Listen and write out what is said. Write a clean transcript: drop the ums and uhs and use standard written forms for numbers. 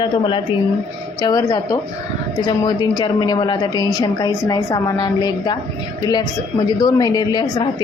जातो मला, 3च्या वर जातो. त्याच्यामुळे 3-4 महिने मला आता टेन्शन काहीच नाही. सामान आणले एकदा रिलॅक्स, म्हणजे 2 महिने रिलॅक्स राहते.